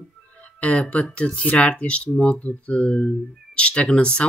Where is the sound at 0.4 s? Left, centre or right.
Left.